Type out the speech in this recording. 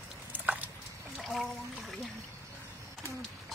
អូបងវា។